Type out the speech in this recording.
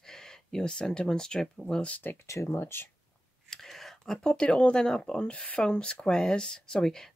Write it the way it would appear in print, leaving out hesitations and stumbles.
your sentiment strip will stick too much. I popped it all then up on foam squares, sorry,